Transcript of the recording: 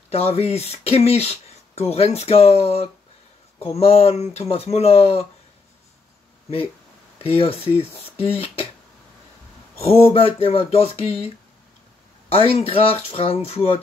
Davies, Kimmich, Goretzka, Coman, Thomas Müller, Perisic, Robert Lewandowski, Eintracht Frankfurt.